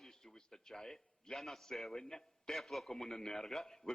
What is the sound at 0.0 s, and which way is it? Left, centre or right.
A man's voice, centre.